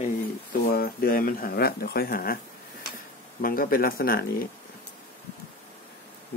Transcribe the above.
ตัวเดือยมันหายไปแล้วเดี๋ยวค่อยหา มันก็เป็นลักษณะนี้